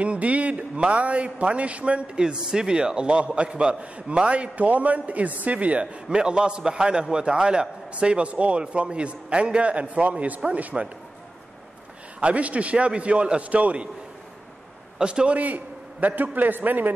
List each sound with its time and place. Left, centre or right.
0.0 s a man's voice: right
2.1 s a man's voice: centre; by 5.9 s right
6.0 s a man's voice: right
12.2 s a man's voice: right
15.0 s a man's voice: right
15.3 s a man's voice: right